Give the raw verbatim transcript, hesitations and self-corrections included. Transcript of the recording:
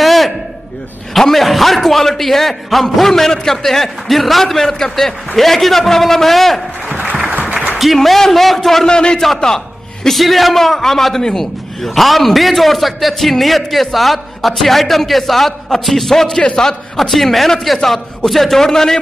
है, हमें हर क्वालिटी है, हम फुल मेहनत करते हैं, दिन रात मेहनत करते हैं। एक ही तो प्रॉब्लम है कि मैं लोग जोड़ना नहीं चाहता, इसीलिए हम आम आदमी हूं। हम भी जोड़ सकते हैं अच्छी नीयत के साथ, अच्छी आइटम के साथ, अच्छी सोच के साथ, अच्छी मेहनत के साथ, उसे जोड़ना नहीं।